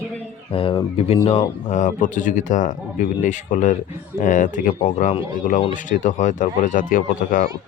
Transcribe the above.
বিভিন্ন প্রতিযোগিতা, বিভিন্ন স্কুলের থেকে প্রোগ্রাম এগুলো অনুষ্ঠিত হয়। তারপরে জাতীয় পতাকা।